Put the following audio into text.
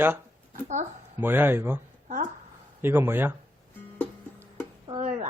야? 어? 뭐야 이거? 어? 이거 뭐야? 몰라.